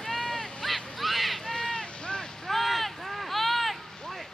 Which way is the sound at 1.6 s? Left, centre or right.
Centre.